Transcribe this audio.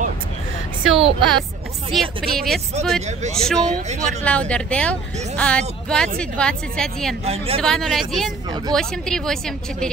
So, всех приветствует шоу Форт Лаудердейл 2021 201 838 4.